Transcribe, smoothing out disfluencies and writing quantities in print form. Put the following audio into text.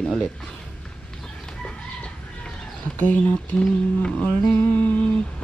Ulit. Lagay natin ulit.